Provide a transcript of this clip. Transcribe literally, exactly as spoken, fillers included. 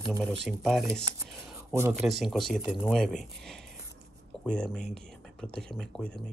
Números impares, uno, tres, cinco, siete, nueve. Cuídame, guíame, protégeme, cuídame.